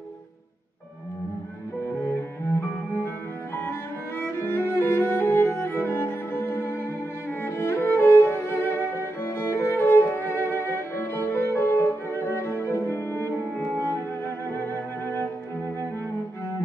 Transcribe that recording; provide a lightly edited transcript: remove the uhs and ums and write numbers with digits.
(no speech)